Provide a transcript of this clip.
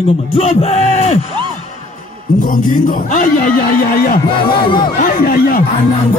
Ngoma. Drop it! Ngongingo. Ay, ay, ay, ay, ay. Ay, ay, ay. Anango.